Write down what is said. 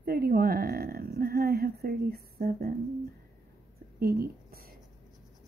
31. I have 37. 8.